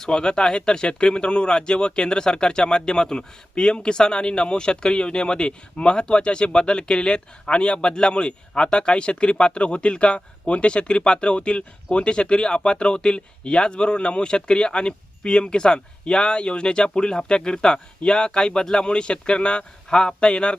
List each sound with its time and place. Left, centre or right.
0.0 s speech: left